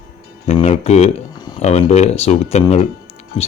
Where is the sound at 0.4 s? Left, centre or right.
Left.